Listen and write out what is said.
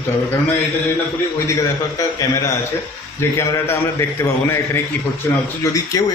হবে, কেননা এটা যদি না করি, ওইদিকে দেখো একটা ক্যামেরা আছে, যে ক্যামেরাটা আমরা দেখতে পাবো না এখানে কি হচ্ছে না হচ্ছে। যদি কেউ।